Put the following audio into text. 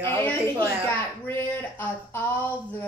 And he got rid of all the